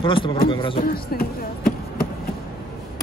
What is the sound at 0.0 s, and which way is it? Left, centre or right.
Speech, left.